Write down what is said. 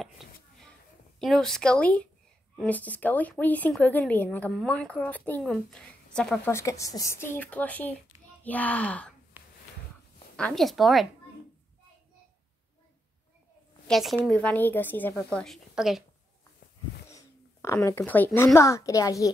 You know, Scully? Mr. Scully, what do you think we're going to be in? Like a Minecraft thing when Zephyr Plush gets the Steve plushie? Yeah. I'm just bored. Guys, can you move? I need to go see Zephyr Plush. Okay. I'm gonna complete member. Get out of here.